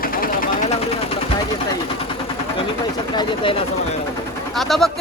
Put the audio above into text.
बघायला लागलो ना, तुला काय देता येईल, कमी पैशात काय देता येईल असं बघायला लागलो. आता बघ.